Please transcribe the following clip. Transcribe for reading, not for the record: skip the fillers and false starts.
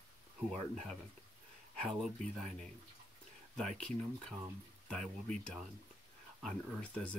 who art in heaven, hallowed be thy name. Thy kingdom come, thy will be done, on earth as